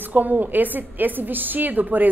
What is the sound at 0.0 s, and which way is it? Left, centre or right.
A woman's voice, right.